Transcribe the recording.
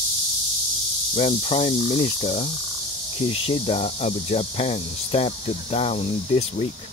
When Prime Minister Kishida of Japan stepped down this week.